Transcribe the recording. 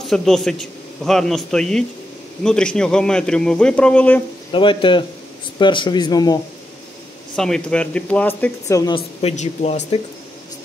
Все досить гарно стоїть. Внутрішню геометрію ми виправили. Давайте спершу візьмемо самий твердий пластик. Це у нас PG пластик.